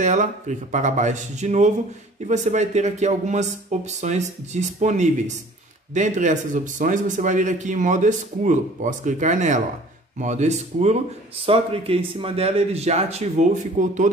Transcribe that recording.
Tela, clica para baixo de novo e você vai ter aqui algumas opções disponíveis. Dentre essas opções, você vai vir aqui em modo escuro. Posso clicar nela, ó. Modo escuro, só cliquei em cima dela, ele já ativou e ficou todo.